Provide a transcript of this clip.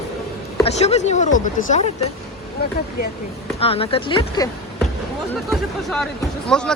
А що ви з нього робите? Жарите? На котлети. А, на котлетки? Можна теж пожарити, дуже. Можна.